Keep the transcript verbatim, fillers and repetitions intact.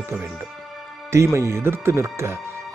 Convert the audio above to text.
வேண்டும். தீமையை எதிர்த்து நிற்க.